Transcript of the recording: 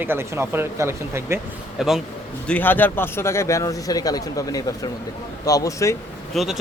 Collection, অফারের collection থাকবে এবং 2500 টাকায় বেনারসি শাড়ি কালেকশন পাবেন এই পাঁচটার মধ্যে। তো অবশ্যই দ্রুত।